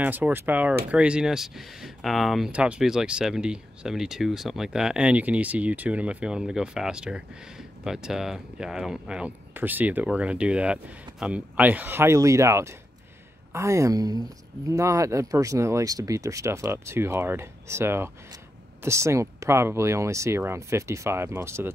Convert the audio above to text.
Ass horsepower of craziness. Top speed's like 70, 72, something like that. And you can ECU tune them if you want them to go faster. But yeah, I don't perceive that we're gonna do that. I high lead out. I am not a person that likes to beat their stuff up too hard. So this thing will probably only see around 55 most of the